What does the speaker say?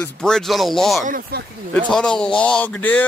This bridge's on a log. It's on a fucking log. It's on a log, dude.